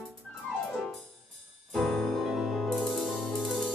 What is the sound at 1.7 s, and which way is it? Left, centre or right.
Music, centre.